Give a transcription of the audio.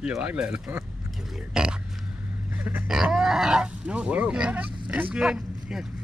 You like that, huh? Come here. No, you're good. You're good. Here.